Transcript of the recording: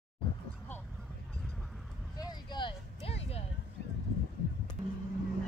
Hold. Very good. Very good.